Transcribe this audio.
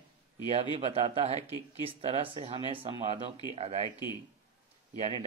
यह भी बताता है कि किस तरह से हमें संवादों की अदायगी यानी।